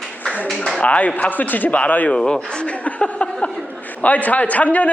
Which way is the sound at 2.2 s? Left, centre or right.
Left.